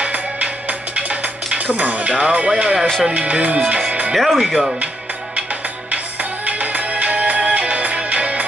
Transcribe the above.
Come on, dog. Why y'all gotta show these dudes? There we go.